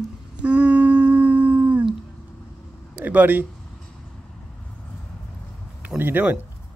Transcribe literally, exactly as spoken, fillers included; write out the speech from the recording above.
Hey, buddy. What are you doing?